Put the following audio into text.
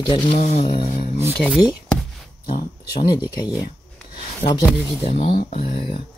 Également mon cahier, hein, j'en ai des cahiers. Alors bien évidemment,